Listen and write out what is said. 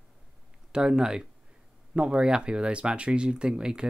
Don't know. Not very happy with those batteries. You'd think they could.